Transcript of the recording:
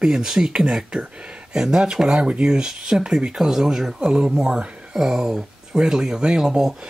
BNC connector. And that's what I would use simply because those are a little more readily available.